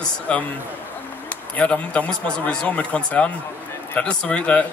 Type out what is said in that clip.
Ja, da muss man sowieso mit Konzernen, das ist so,